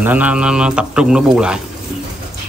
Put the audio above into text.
Nó tập trung nó bu lại.